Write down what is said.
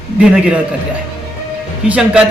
देणं घेणं काहीतरी आहे, ही शंका.